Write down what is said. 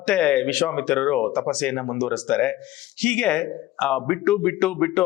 ಮತ್ತೆ ವಿಶ್ವಾಮಿತ್ರರು ತಪಸ್ಸೆಯನ್ನ ಮುಂದುವರಿಸ್ತಾರೆ. ಹೀಗೆ ಬಿಟ್ಟು ಬಿಟ್ಟು ಬಿಟ್ಟು.